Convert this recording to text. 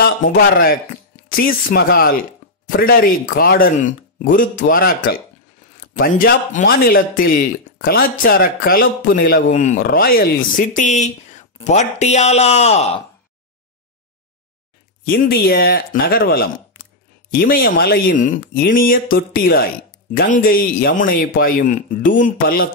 Mubarak, cheese Mahal, ஃபிரிடரி garden, குருத்வாராக்கள். Punjab மாநிலத்தில் கலாச்சார கலப்பு நிலவும் ராயல் சிட்டி பாட்டியாலா. இந்திய நகர்வலம். இமயமலையின் இனிய தொட்டிலாய் கங்கை யமுனை பாயும் டூன் பள்ளத்தாக்கு.